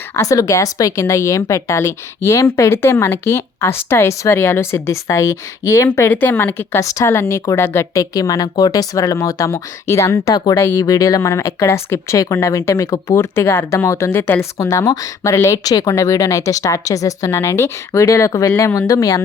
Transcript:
అసలు గ్యాస్ పొయ్యి కింద ఏం పెట్టాలి, ఏం పెడితే మనకి అష్ట ఐశ్వర్యాలు సిద్ధిస్తాయి, ఏం పెడితే మనకి కష్టాలన్నీ కూడా గట్టెక్కి మనం కోటేశ్వరులం అవుతాము, ఇదంతా కూడా ఈ వీడియోలో మనం ఎక్కడా స్కిప్ చేయకుండా వింటే మీకు పూర్తిగా అర్థమవుతుంది, తెలుసుకుందాము. మరి లేట్ చేయకుండా వీడియోని అయితే స్టార్ట్ చేసేస్తున్నానండి. వీడియోలోకి వెళ్ళే ముందు మీ